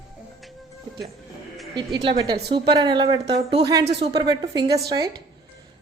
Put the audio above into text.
ఇట్లా ఇట్లా పెట్టాలి. సూపర్ అని ఎలా పెడతావు? Two hands super పెట్టు, ఫింగర్స్ రైట్.